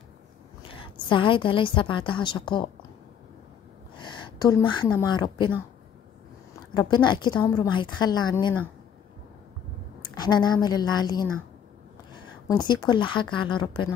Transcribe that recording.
سعادة ليس بعدها شقاء. طول ما إحنا مع ربنا، ربنا أكيد عمره ما هيتخلى عننا. إحنا نعمل اللي علينا ونسيب كل حاجة على ربنا.